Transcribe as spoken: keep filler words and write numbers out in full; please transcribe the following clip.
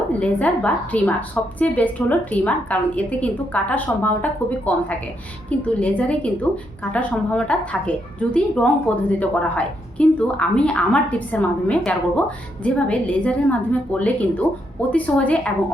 Laser বা trimmer. সবচেয়ে best হলো ট্রিমার, কারণ এতে কিন্তু কাটার সম্ভাবনাটা খুবই কম থাকে। কিন্তু লেজারে কিন্তু কাটার সম্ভাবনাটা থাকে যদি রং পদ্ধতিতে করা হয়। কিন্তু আমি আমার টিপসের মাধ্যমে শেয়ার করবো যেভাবে লেজারের মাধ্যমে করলে কিন্তু অতি সহজে এবং।